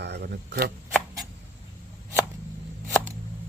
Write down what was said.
ก่อนนะครับ